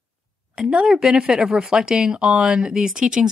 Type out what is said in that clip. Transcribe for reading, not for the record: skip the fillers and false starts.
Another benefit of reflecting on these teachings